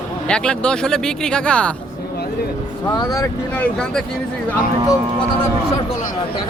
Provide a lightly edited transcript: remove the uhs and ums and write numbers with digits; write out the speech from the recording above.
1,10,000 হলে বিক্রি কাকা। 6,000 কিনা, এখান থেকে কিনেছি। আপনি তো কথাটা বিশ্বাস করলেন না।